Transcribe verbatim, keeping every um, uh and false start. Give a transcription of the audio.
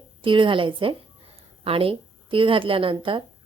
तीळ घालायचे आणि तीळ घातल्यानंतर.